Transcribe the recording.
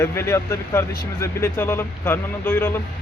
Evveliyatta bir kardeşimize bilet alalım, karnını doyuralım.